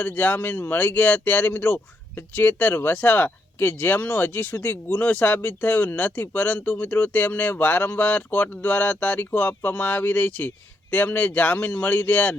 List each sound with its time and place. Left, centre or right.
0.0 s speech: left